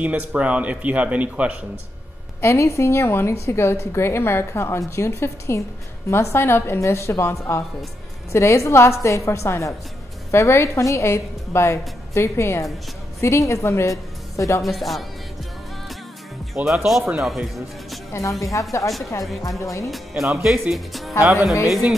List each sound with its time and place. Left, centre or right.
0.0 s speech: right
2.4 s a woman's voice: left
14.6 s speech: centre
16.6 s speech: centre
18.1 s a woman's voice: left
18.9 s speech: centre
19.6 s a woman's voice: left
19.9 s speech: centre